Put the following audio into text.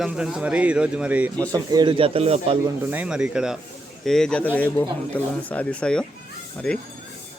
Friends, మరి ఈరోజు మరి మొత్తం 7 జతలుగా పాల్గొంటున్నాయి. మరి ఇక్కడ ఏ ఏ జతలు ఏ బహుమతులను సాధిస్తాయో మరి.